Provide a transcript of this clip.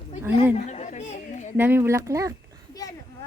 Ayan. Daming bulaklak.